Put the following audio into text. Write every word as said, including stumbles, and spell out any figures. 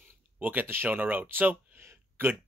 We'll get the show on the road. So, goodbye.